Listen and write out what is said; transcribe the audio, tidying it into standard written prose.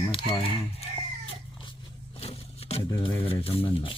มาซอยเฮา เฮ็ดได้ก็ได้ส่ำนั้นล่ะ